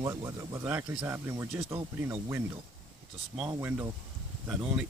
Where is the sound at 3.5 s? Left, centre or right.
Centre.